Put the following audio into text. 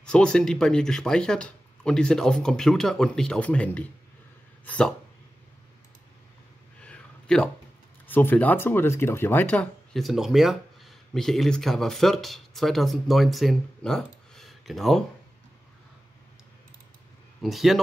So sind die bei mir gespeichert und die sind auf dem Computer und nicht auf dem Handy. So. Genau. So viel dazu. Das geht auch hier weiter. Hier sind noch mehr. Michaelis Cover Fürth 2019. Na? Genau. Und hier noch.